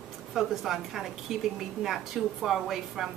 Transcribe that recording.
Focused on kind of keeping me not too far away from